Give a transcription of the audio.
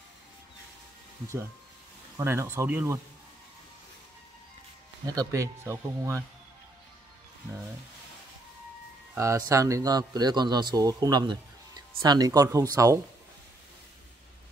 Được chưa? Con này nó cũng 6 đĩa luôn. SLP 6002. Đấy. Sang đến con, đấy là con số 05 rồi. Sang đến con 06.